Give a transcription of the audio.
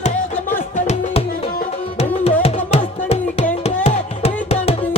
لوک مستنی، مینوں لوک مستنی کہندے، گدھن دی۔